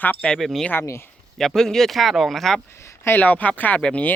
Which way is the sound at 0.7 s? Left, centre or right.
Left.